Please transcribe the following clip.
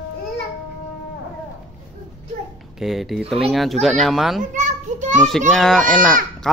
Oke, di telinga juga nyaman, musiknya enak.